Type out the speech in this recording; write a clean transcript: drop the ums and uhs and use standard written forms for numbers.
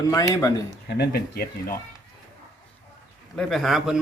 นไหมบัดนี้ ให้มันเป็นเจ็ดนี่เนาะ เลยไปหาเพิ่น